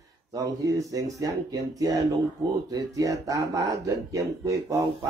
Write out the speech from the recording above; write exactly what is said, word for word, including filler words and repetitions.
Dòng hư sinh sáng kiểm chia lông phú tuệ chia ta ba dân kiểm quê con.